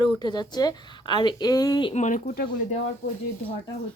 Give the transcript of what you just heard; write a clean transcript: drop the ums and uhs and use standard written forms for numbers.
উঠে যাচ্ছে। আর এই মানে কুটাগুলি দেওয়ার পর যে ধোঁয়াটা হচ্ছে।